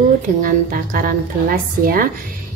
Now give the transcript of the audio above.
Dengan takaran gelas ya.